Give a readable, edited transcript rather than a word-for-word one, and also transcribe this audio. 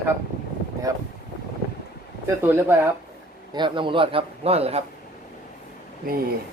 ครับนี่ครับ เสื้อตัวเรียบร้อยครับนี่ครับน้ำมูรอดครับนอนแล้วครับ นี่